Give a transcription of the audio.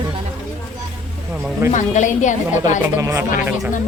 മംഗളേന്റെ ആണ്. നമ്മൾ തളിപ്പറമ്പ് നമ്മുടെ നാട്ടിൽ തന്നെ.